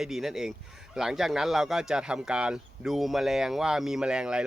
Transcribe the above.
ดีนั่นเอง หลังจากนั้นเราก็จะทำการดูแมลงว่ามีแมลงอะไร